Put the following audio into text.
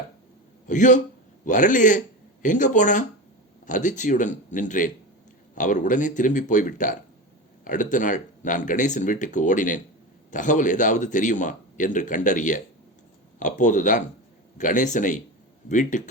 ஐயோ, வரலையே, எங்க போனா? அதிர்ச்சியுடன் நின்றேன். அவர் உடனே திரும்பி போய்விட்டார். அடுத்த நாள் நான் கணேசன் வீட்டுக்கு ஓடினேன். தகவல் ஏதாவது தெரியுமா என்று கண்டறிய. அப்போதுதான் கணேசனை வீட்டுக்கு